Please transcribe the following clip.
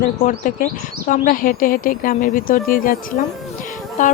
ঘর থেকে। তো আমরা হেঁটে হেঁটে গ্রামের ভিতর দিয়ে যাচ্ছিলাম।